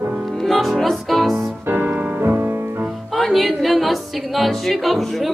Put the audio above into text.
Наш рассказ. Они для нас сигнальщиков.